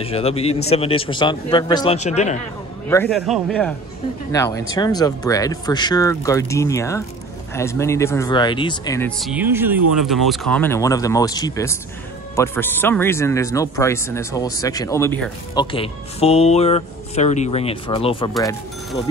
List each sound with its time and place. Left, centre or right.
0.0 s a man's voice: centre
2.9 s a man's voice: centre
15.6 s speech: centre
18.3 s speech: centre